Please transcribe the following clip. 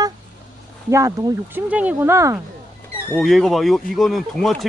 야, 너 욕심쟁이구나. 오, 얘 이거 봐. 이거는 동화책.